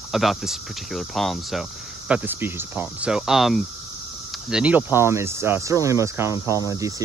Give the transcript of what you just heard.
About this particular palm, so about this species of palm. So the needle palm is certainly the most common palm in the DC.